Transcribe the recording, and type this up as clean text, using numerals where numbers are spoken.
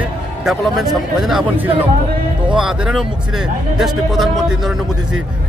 Development samung khlainani aboni chini lokho. To o aderano chini deshni Pradhan Mantri Narendra Modi ji.